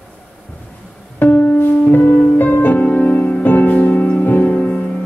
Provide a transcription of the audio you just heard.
(no speech)